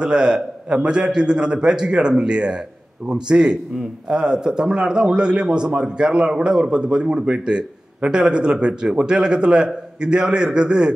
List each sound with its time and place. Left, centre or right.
0.0 s a man's voice: centre